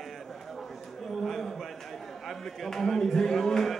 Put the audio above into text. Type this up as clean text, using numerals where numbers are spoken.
Got my homie Jay Wood.